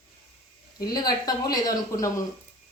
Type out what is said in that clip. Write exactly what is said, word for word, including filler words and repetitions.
ఇల్లు కడతామో లేదో అనుకున్నాము.